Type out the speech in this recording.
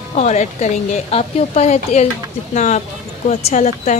और ऐड करेंगे। आपके ऊपर है तेल जितना आपको अच्छा लगता है।